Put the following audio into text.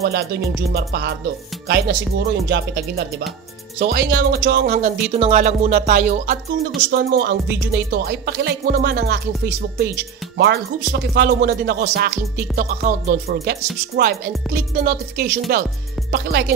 Wala doon yung June Mar Fajardo. Kahit na siguro yung Japeth Aguilar, di ba? So ay nga mga chong, hanggang dito na nga lang muna tayo. At kung nagustuhan mo ang video na ito ay pakilike mo naman ang aking Facebook page, Marl Hoops. Pakifollow mo na din ako sa aking TikTok account. Don't forget to subscribe and click the notification bell. Pakilike and